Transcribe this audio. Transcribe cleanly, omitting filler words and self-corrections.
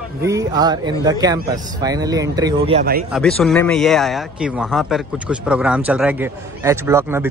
We are in the campus, finally entry हो गया भाई। अभी सुनने में ये आया कि वहाँ पर कुछ कुछ प्रोग्राम चल रहा है, एच ब्लॉक में भी।